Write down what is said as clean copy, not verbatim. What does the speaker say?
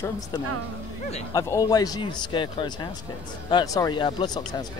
Drums tonight. Oh. Really? I've always used Scarecrow's house kits. Sorry, Bloodstock's house kits.